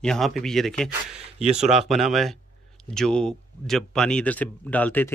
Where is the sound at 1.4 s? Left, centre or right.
Right.